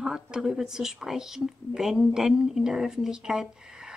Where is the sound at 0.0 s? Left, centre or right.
Centre.